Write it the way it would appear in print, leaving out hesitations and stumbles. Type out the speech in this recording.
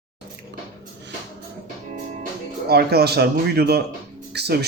Arkadaşlar, bu videoda kısa bir